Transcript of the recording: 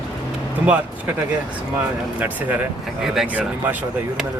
ತುಂಬ ಅಚ್ಚುಕಟ್ಟಾಗಿ ಸಿನಿಮಾ ನಟಿಸಿದ್ದಾರೆ. Thank you, thank you ಅಣ್ಣ. ನಿಮ್ಮ ಆಶೀರ್ವಾದ ಇವ್ರ ಮೇಲೆ.